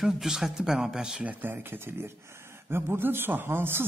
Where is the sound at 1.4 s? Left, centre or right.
Right.